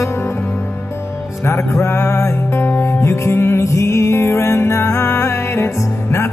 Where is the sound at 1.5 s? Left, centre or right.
Left.